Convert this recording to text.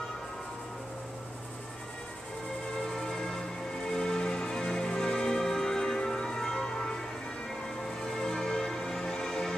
(no speech)